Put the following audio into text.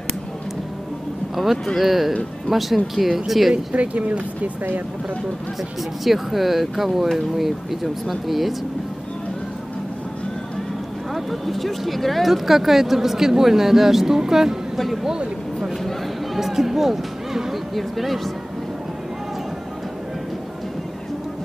А вот машинки треки мюзские стоят, аппаратуру притащили. Тех, кого мы идем смотреть. А тут девчушки играют. Тут какая-то баскетбольная, да, штука. Волейбол или баскетбол. Ты не разбираешься?